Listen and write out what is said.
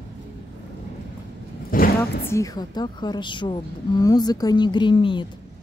Так тихо, так хорошо. Музыка не гремит.